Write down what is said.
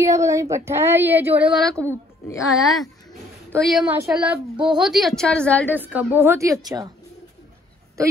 ये पता नहीं पट्ठा है, ये जोड़े वाला कबूतर आया है। तो ये माशाल्लाह बहुत ही अच्छा रिजल्ट है इसका, बहुत ही अच्छा। तो।